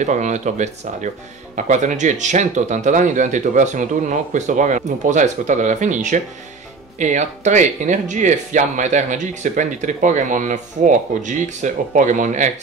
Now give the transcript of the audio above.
Pokémon del tuo avversario. A 4 energie 180 danni durante il tuo prossimo turno questo Pokémon non può usare Scottato della Fenice. E a 3 energie Fiamma Eterna GX, prendi 3 Pokémon Fuoco GX o Pokémon X.